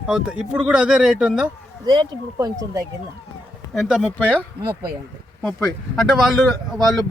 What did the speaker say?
అవుతా. ఇప్పుడు కూడా అదే రేట్ ఉందా? రేట్ ఇప్పుడు కొంచెం తగ్గింది. ఎంత? 30? 30 ఉంది. 30 అంటే వాళ్ళు.